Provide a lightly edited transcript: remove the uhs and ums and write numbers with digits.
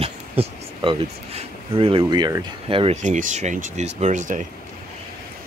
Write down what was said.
So it's really weird. Everything is strange this birthday.